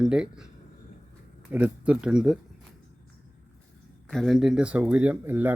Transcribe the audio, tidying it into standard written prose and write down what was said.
എടുത്തിട്ടുണ്ട്. കറണ്ടിന്റെ സൗകര്യം എല്ലാ.